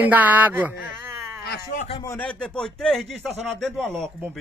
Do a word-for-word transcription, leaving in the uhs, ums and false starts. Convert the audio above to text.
Da água. É. Achou a caminhonete depois de três dias estacionada dentro de uma loca, o bombeiro.